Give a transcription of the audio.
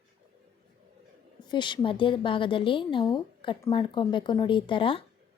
Fish ಮಧ್ಯದ ಭಾಗದಲ್ಲಿ ನಾವು ಕಟ್ ಮಾಡ್ಕೊಬೇಕು ನೋಡಿ ಈ ಥರ.